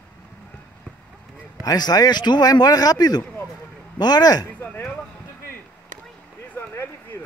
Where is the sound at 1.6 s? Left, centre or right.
Left.